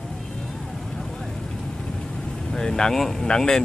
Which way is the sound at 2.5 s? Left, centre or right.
Centre.